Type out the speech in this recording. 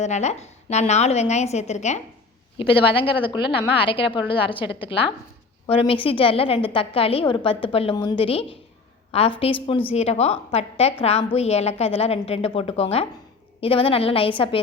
அதனால் நான் 4 வெங்காயம் சேர்த்துருக்கேன். இப்போ இது வதங்கிறதுக்குள்ளே நம்ம அரைக்கிற பொருள் அரைச்சி எடுத்துக்கலாம். ஒரு மிக்சி ஜாரில் 2 தக்காளி, ஒரு 10 பல்லு முந்திரி, 1/2 டீஸ்பூன் சீரகம், பட்டை, கிராம்பு, ஏலக்காய் இதெல்லாம் ரெண்டு ரெண்டு போட்டுக்கோங்க. இதை வந்து நல்லா நைஸாக.